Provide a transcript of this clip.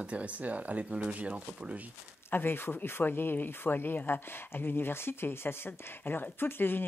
S'intéresser à l'ethnologie, à l'anthropologie? Ah ben, il faut aller à l'université. Alors, toutes les